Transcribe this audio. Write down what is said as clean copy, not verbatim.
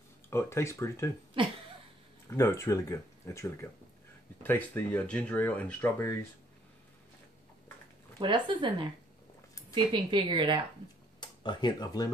Oh, it tastes pretty too. No, it's really good. It's really good. You taste the ginger ale and the strawberries. What else is in there? See if you can figure it out. A hint of lemon.